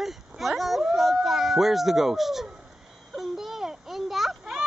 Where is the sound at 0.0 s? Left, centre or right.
Centre.